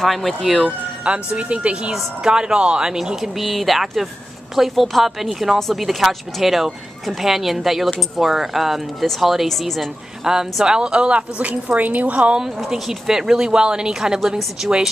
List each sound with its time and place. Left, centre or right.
0.0 s speech: centre
1.0 s speech: right; by 3.4 s centre
3.4 s speech: centre
10.2 s a woman's voice: centre; by 12.4 s right
12.4 s speech: centre